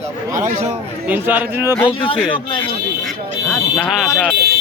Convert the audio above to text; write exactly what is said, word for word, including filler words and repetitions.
আড়াইশো। তিনশো আড়াই তিনশো বলতেছে না। হ্যাঁ।